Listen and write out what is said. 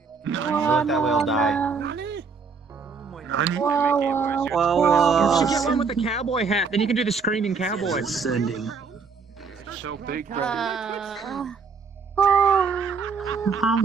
Let that whale die. You should get one with a cowboy hat, then you can do the screaming cowboy. Ascending. So big, bro.